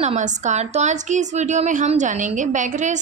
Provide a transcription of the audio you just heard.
नमस्कार। तो आज की इस वीडियो में हम जानेंगे बैगरेस।